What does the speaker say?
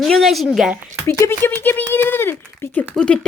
안녕하신가? 비켜 비켜 비켜 비켜 비켜. 오, 됐다.